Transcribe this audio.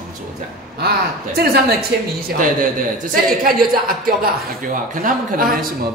作这样。啊，对。这个是他们的签名袖。对对对，这一看就知道阿娇啊。阿娇啊，可能他们可能没什么。